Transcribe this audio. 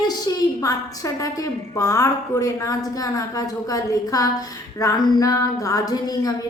সেই বাচ্চাটাকে বার করে নাচ গান, আঁকা ঝোঁকা, লেখা, রান্না, গার্ডেনিং, আমি।